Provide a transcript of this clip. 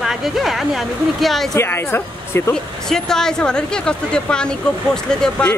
लाग्यो के, अनि हामी पनि के आएछ? के आएछ? सेतो? सेतो आएछ भनेर के कस्तो त्यो पानीको फोर्सले त्यो।